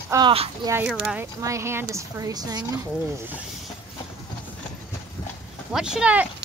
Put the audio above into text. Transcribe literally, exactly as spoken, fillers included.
Oh, yeah, you're right. My hand is freezing. Cold. What should I...